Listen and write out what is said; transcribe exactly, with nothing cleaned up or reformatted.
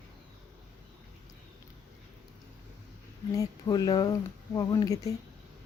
आणि एक फुलं वाहून घेते.